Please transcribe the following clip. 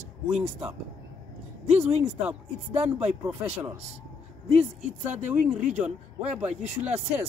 Wing stab. This wing stab, it's done by professionals. It's at the wing region whereby you should assess.